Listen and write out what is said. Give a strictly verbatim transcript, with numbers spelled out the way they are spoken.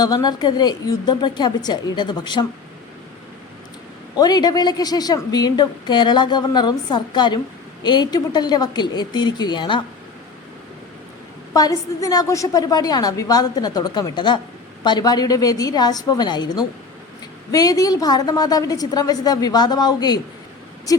ഗവർണർക്കെതിരെ യുദ്ധം പ്രഖ്യാപിച്ച് ഇടതുപക്ഷം. ഒരിടവേളയ്ക്ക് ശേഷം വീണ്ടും കേരള ഗവർണറും സർക്കാരും ഏറ്റുമുട്ടലിന്റെ വക്കിൽ എത്തിയിരിക്കുകയാണ്. പരിസ്ഥിതി ദിനാഘോഷ പരിപാടിയാണ് വിവാദത്തിന് തുടക്കമിട്ടത്. പരിപാടിയുടെ വേദി രാജ്ഭവനായിരുന്നു. വേദിയിൽ ഭാരതമാതാവിന്റെ ചിത്രം വെച്ചത് വിവാദമാവുകയും.